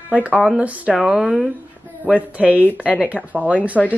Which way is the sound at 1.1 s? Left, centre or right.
Centre.